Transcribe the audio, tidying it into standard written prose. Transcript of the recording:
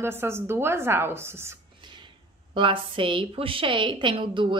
Essas duas alças. Lacei, puxei, tenho duas.